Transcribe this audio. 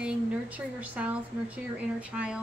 Nurture yourself, nurture your inner child.